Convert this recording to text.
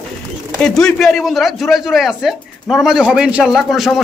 এই দুই পেয়ারই বন্ধুরা জোড়ায় জোড়ায় আছে, নর্মালি হবে ইনশাল্লাহ, কোনো সমস্যা।